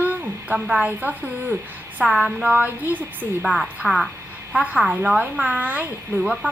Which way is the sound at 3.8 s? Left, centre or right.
Centre.